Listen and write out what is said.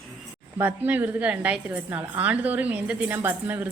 பத்ம விருதுகள் 2024. ஆண்டுதோறும் எந்த தினம் பத்ம விருது?